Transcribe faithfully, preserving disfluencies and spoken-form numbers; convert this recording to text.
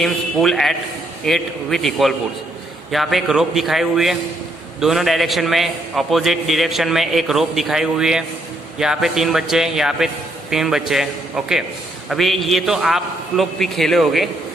Teams pull at it with equal force. यहाँ पे एक रोप दिखाई हुई है, दोनों डायरेक्शन में, अपोजिट डायरेक्शन में एक रोप दिखाई हुई है। यहाँ पे तीन बच्चे, यहाँ पे तीन बच्चे हैं। ओके, अभी ये तो आप लोग भी खेले होगे।